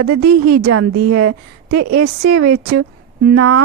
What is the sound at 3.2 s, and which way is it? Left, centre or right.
Speech, right.